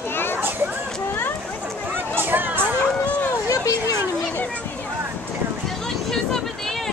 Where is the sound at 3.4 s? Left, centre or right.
Left.